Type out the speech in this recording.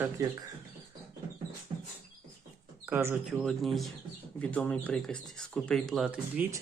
Так як кажуть у одній відомій приказці, скупий платить двічі.